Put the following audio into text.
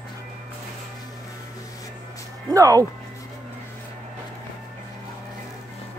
No!